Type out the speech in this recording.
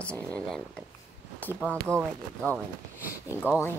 And then keep on going and going and going.